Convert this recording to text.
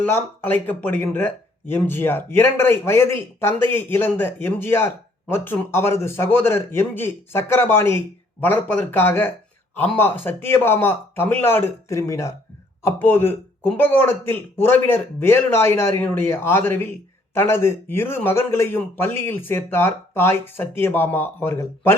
எல்லாம் அழைக்கப்படுகின்ற எம்ஜிஆர். 2.5 வயதில் தந்தையை இழந்த எம்ஜிஆர் மற்றும் அவரது சகோதரர் எம்ஜி சக்கரபாணியை வளர்ப்பதற்காக அம்மா சத்தியபாமா தமிழ்நாடு திரும்பினார். அப்போது கும்பகோணத்தில் உறவினர் வேலு நாயனாரினுடைய ஆதரவில் தனது இரு மகன்களையும் பள்ளியில் சேர்த்தார் தாய் சத்தியபாமா அவர்கள்.